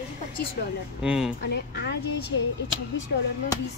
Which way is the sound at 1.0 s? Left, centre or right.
Centre.